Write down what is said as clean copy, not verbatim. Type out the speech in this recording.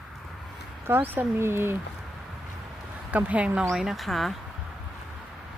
ก็จะมี กำแพงน้อยนะคะ